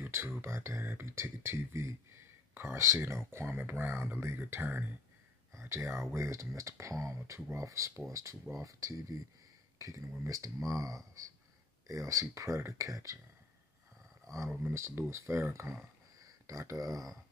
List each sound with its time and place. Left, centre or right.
0.1 s speech: right
14.6 s speech: right
16.2 s speech: right